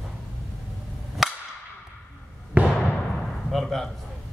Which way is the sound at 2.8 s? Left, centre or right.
Centre.